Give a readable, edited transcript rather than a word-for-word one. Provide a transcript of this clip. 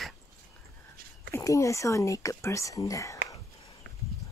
I think I saw a naked person there.